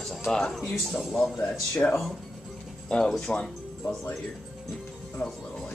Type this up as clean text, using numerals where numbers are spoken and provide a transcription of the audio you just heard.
As I thought. I used to love that show. Oh, which one? Buzz Lightyear. When I was little.